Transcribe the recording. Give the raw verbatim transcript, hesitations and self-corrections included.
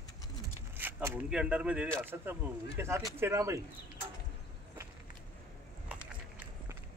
अब उनके अंडर में दे दे, असल सब उनके साथ ही थे ना भाई।